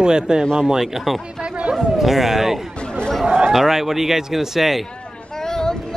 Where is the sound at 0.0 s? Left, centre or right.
Right.